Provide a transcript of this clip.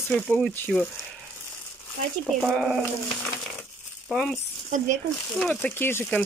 Свой получила. А теперь Памс. По две конфеты. Ну, вот такие же конфеты.